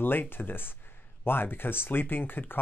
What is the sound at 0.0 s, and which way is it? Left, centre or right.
Speech, left.